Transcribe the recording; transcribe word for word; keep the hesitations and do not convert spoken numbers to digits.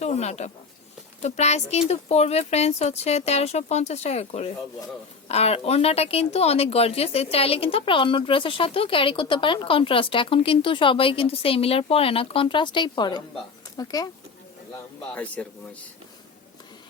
ওড়নাটা। তো প্রাইস কিন্তু পড়বে ফ্রেন্ডস হচ্ছে তেরোশো পঞ্চাশ টাকা করে। আর ওড়নাটা কিন্তু অনেক গর্জিয়াস। চাইলে কিন্তু আপনারা অন্য ড্রেসের সাথেও ক্যারি করতে পারেন কন্ট্রাস্ট। এখন কিন্তু সবাই কিন্তু সিমিলার পরে না, কন্ট্রাস্টেই পরে। ওকে। খাইছে এরকম হয়েছে।